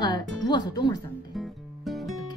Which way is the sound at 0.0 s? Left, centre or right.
Centre.